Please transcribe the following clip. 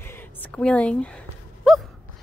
Squealing. Woo!